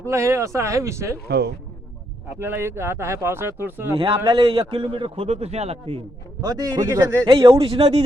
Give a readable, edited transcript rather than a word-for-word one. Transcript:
आपलं हे असं आहे विषय. हो. आपल्याला एक आता आहे पावसाळ्यात थोडस. हे आपल्याला 1 किलोमीटर खोदतच न्यावं लागते. हो, ते इरिगेशन. हे एवढीच नदी.